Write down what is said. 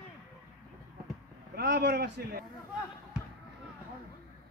Μπράβο ρε Βασίλη.